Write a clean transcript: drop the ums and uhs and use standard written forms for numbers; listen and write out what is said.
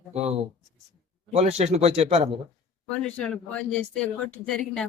Police station పోయి చెప్పారా మీరు? పోలీసు వాళ్ళకి ఫోన్ చేస్తే కొట్టి జరిగిన.